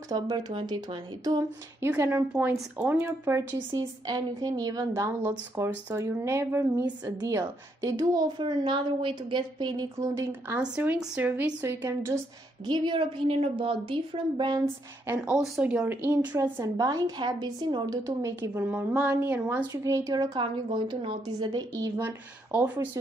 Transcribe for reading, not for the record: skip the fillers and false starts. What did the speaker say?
October 2022. You can earn points on your purchases and you can even download scores so you never miss a deal. They do offer another way to get paid, including answering service, so you can just give your opinion about different brands and also your interests and buying habits in order to make even more money. And once you create your account, you're going to notice that they even offers you